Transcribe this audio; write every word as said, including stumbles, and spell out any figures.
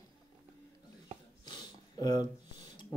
Äh,